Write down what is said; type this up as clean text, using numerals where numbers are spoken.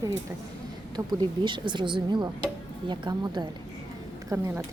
То буде більш зрозуміло, яка модель. Тканина.